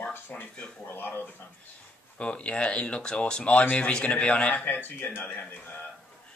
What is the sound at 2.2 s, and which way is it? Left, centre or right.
A man's voice, left.